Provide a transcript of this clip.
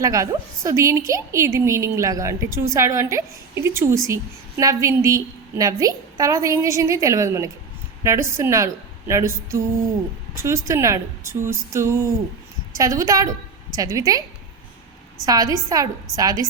కాదు. సో దీనికి ఇది మీనింగ్ లాగా, అంటే చూశాడు అంటే ఇది చూసి, నవ్వింది నవ్వి తర్వాత ఏం చేసింది తెలియదు మనకి. నడుస్తున్నాడు నడుస్తూ, చూస్తున్నాడు చూస్తూ, చదువుతాడు చదివితే, సాధిస్తాడు.